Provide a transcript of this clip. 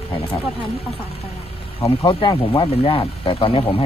ใครนะครับ ตัวแทนที่ประสานไป ผมเขาแจ้งผมว่าเป็นญาติ แต่ตอนนี้ผมให้